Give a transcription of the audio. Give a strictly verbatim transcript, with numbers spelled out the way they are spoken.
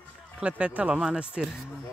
Klepetalo manastir.